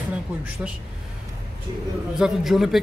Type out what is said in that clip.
Fren koymuşlar. Zaten Johnny Peck.